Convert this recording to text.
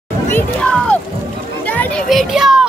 Video, daddy video.